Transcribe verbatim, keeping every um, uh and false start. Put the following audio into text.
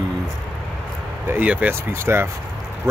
The A F S P staff.